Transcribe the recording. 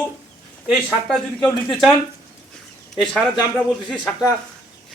এই সারটা যদি কেউ নিতে চান, এই সারের দামটা বলতেছি, সারটা।